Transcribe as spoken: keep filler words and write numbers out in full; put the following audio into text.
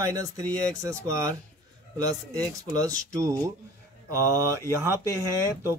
Minus three x square plus x plus two यहाँ पे है तो।